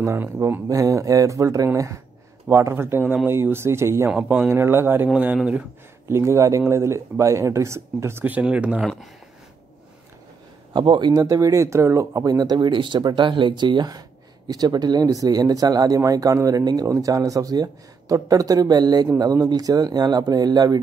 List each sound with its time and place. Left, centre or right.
0.0 s speech: right
0.7 s speech: right
2.5 s speech: right
4.1 s speech: centre
4.5 s speech: right
5.1 s speech: centre
6.0 s speech: right; by 8.8 s centre
10.7 s a man's voice: right
11.1 s speech: right